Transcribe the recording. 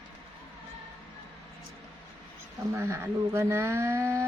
เขามาหาลูกแล้วนะ